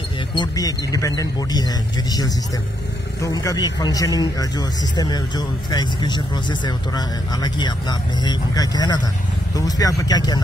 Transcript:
Court भी एक independent body है, जुडिशियल सिस्टम, तो उनका भी एक फंक्शनिंग जो सिस्टम है, जो उसका एग्जीक्यूशन प्रोसेस है, वो थोड़ा अलग ही अपना आप में है, उनका कहना था। तो उस पर आपका क्या कहना?